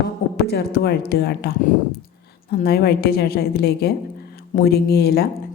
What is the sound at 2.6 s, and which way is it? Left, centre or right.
A woman's voice, left.